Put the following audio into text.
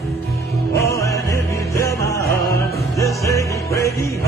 Oh, and if you tell my heart, this achy, breaky.